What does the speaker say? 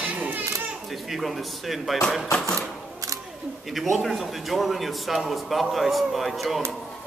People set free from the sin by baptism. In the waters of the Jordan, your Son was baptized by John.